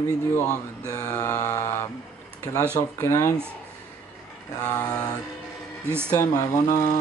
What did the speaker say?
Video of the Clash of Clans. This time I wanna